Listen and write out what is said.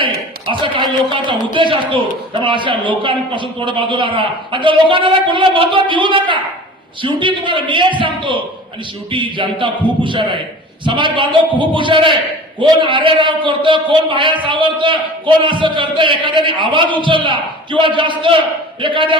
असं काही लोकांचा उद्देश असतो. त्यामुळे अशा लोकांपासून थोडं बाजूला राहा आणि त्या लोकांना कोणाला महत्व देऊ नका. शेवटी तुम्हाला मी एक सांगतो, आणि शेवटी जनता खूप हुशार आहे, समाज बांधव खूप हुशार आहे. कोण आरेराव करतं, कोण बाहेर सावरतं, कोण असं करतं, एखाद्याने आवाज उचलला किंवा जास्त एखाद्या.